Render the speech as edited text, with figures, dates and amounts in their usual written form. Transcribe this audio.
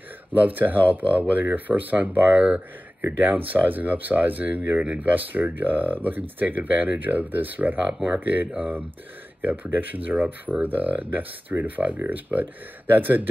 Love to help, whether you're a first-time buyer, you're downsizing, upsizing, you're an investor looking to take advantage of this red hot market. Yeah, predictions are up for the next 3 to 5 years. But that's it.